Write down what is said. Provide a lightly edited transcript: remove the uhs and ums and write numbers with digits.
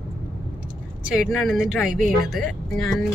ചേട്ടനാണ് ഇന്ന് ഡ്രൈവ് ചെയ്യണത്. ഞാൻ.